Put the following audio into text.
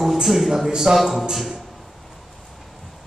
开喙，若袂使开喙。